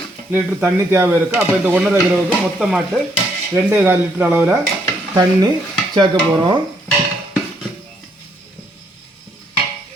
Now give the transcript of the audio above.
Litre தண்ணி தேவை இருக்குது. அப்போ இந்த 1.5 கிலோவுக்கு மொத்தமாட்டு 2.25 லிட்டர் அளவில் தண்ணி சேர்க்க போகிறோம்.